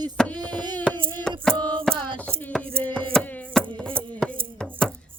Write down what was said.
প্রবাসী রে।